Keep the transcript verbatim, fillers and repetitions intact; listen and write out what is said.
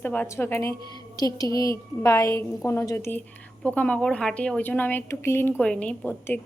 বুঝতে পারছো এখানে টিকটিকি বা কোনো যদি পোকামাকড় হাঁটে, ওই জন্য আমি একটু ক্লিন করে নিই প্রত্যেক।